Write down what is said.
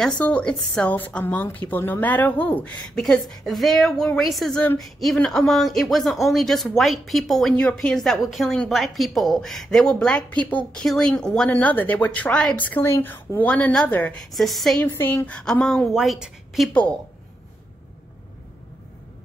Nestle itself among people, no matter who, because there were racism even among, it wasn't only just white people and Europeans that were killing black people. There were black people killing one another. There were tribes killing one another. It's the same thing among white people.